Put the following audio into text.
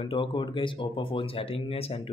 Talk about guys, open phone setting guys, and to